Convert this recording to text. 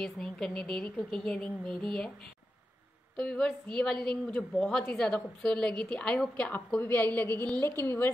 नहीं करने दे रही क्योंकि ये रिंग मेरी है। तो व्यूअर्स, ये वाली रिंग मुझे बहुत ही ज़्यादा खूबसूरत लगी थी। I hope कि आपको भी प्यारी लगेगी। लेकिन व्यूअर्स,